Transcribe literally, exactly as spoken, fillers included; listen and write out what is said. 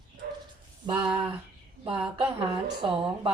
บาร์บาร์ก็หารสอง